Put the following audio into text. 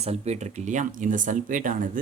Sulphate இருக்கு இல்லையா, இந்த சல்பேட் ஆனது.